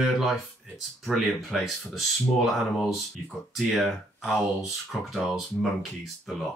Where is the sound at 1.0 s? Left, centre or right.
Centre.